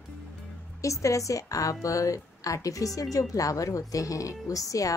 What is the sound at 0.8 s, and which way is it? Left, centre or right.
A woman's voice, left.